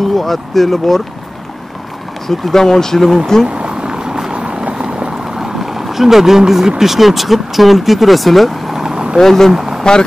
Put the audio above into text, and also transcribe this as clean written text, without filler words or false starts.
Oteli bor. Shu yerda dam olishingiz mumkin. Shunda dengizga peshkom chiqib cho'milib ketaverasizlar. Oldin park.